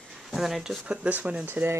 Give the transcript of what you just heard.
And then I just put this one in today.